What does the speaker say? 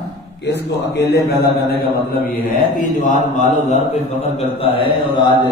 कि इसको अकेले पैदा करने का मतलब ये है कि जो आज मालो ज़र पे फख्र करता है और आज।